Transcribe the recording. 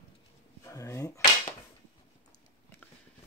All right.